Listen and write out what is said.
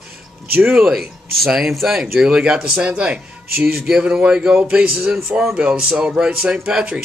Julie, same thing. Julie got the same thing. She's giving away gold pieces in Farmville to celebrate St. Patrick's.